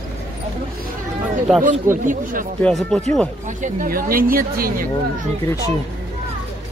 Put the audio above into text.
Так, сколько? Ты заплатила? Нет, у меня нет денег. Ну, не кричи.